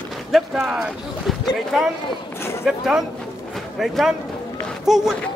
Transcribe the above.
Left hand, right hand, left hand, right hand, forward.